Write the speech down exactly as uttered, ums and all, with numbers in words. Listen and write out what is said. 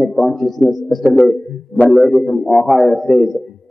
Consciousness. Yesterday, one lady from Ohio says,